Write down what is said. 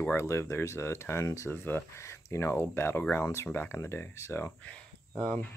Where I live, there's tons of old battlegrounds from back in the day. So.